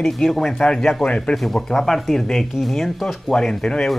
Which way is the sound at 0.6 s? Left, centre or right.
Left.